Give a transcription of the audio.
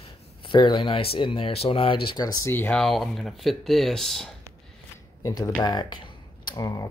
Fairly nice in there. So now I just got to see how I'm going to fit this into the back.